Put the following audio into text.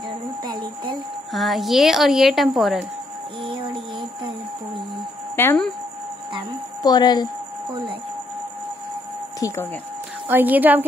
दोनों पैलिटल। हाँ, ये और ये टेम्पोरल। ये और ये टेम्पोरल। टेम्पोरल। पोलर। ठीक हो गया। और ये जो आपके